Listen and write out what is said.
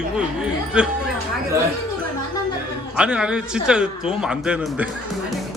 이거 아니, 진짜 도움 안 되는데.